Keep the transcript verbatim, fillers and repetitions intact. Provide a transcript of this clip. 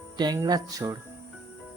ট্যাংরার।